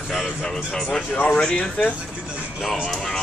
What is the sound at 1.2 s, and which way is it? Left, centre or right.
Speech, centre.